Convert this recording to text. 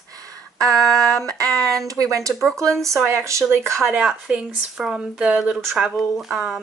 And we went to Brooklyn, so I actually cut out things from the little travel